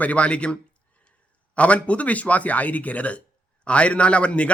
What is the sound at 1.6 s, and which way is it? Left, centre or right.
Speech, left.